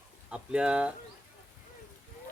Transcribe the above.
आपल्या.